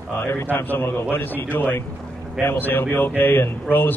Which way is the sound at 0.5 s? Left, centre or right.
Left.